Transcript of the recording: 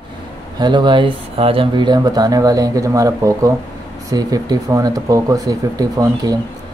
Hello guys, आज हम video में बताने वाले हैं कि जो हमारा पोको C50 phone है, तो पोको C50 phone की।